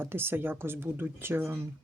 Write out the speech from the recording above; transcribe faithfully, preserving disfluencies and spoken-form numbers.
Якось будуть.